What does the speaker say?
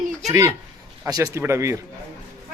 श्री, अशी असती बेटा विहीर.